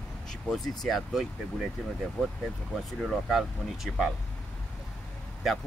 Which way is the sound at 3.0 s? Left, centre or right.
Centre.